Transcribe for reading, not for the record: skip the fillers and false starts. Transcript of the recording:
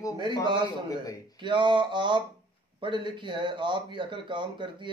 मेरी बात सुन ले, क्या आप पढ़े लिखे हैं, आपकी अकल काम करती है?